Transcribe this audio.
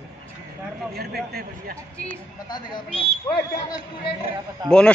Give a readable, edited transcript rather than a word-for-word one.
Bonus.